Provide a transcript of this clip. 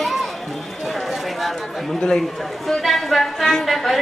ముందు లైన్. సుధన్వఖండ.